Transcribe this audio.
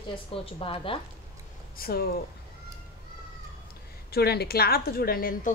చేసుకోవచ్చు బాగా. సో చూడండి క్లాత్ చూడండి ఎంత.